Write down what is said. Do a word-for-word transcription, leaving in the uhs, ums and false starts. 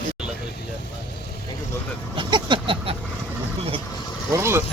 ಒರ್ಲು.